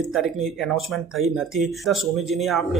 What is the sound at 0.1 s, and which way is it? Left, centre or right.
Speech, centre.